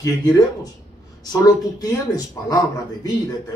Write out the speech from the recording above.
¿Quién iremos? Solo tú tienes palabra de vida eterna.